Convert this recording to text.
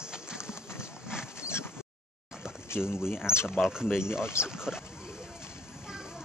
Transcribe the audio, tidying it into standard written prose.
បាក់ជើងវិញអាតបល់ក្មេងនេះឲ្យខិត។